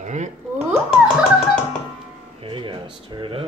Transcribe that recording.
All right. Ooh. There you go. Stir it up.